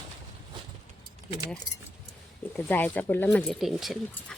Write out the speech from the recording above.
बघा, इथं जायचं बोललं म्हणजे टेन्शन.